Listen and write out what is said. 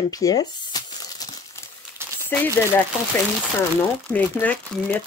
Pièce, c'est de la compagnie Sans Nom, maintenant qui met.